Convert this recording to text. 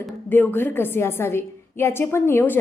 देवघर कसे असावे याचे पण नियोजन.